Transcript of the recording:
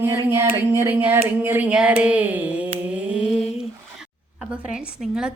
Ring ring ring ring ring. അപ്പോൾ friends, നിങ്ങൾ.